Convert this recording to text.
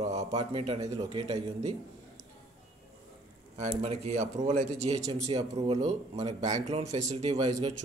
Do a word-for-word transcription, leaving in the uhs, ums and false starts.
Apartment అనేది locate అయ్యింది. And మనకి అప్రూవల్ అయితే జిహెచ్ఎంసీ అప్రూవల్. మనకి bank loan facility వైజ్గా.